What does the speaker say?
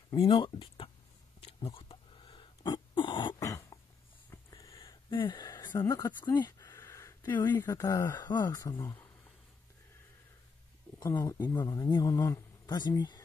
ミノリタのこと。で、その中つ国っていう言い方は、この今のね、日本の多治見。